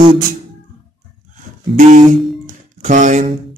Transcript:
Be kind.